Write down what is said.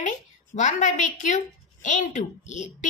1 by b cube into t.